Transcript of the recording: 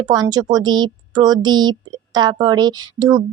পঞ্চপ্রদীপ, প্রদীপ, তারপরে ধূপ।